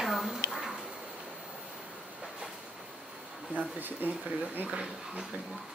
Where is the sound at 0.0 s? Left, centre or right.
Centre.